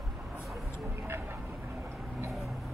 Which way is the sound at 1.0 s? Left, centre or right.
Right.